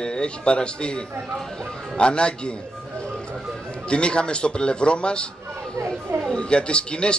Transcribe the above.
Έχει παραστεί ανάγκη, την είχαμε στο πλευρό μας για τις κοινές.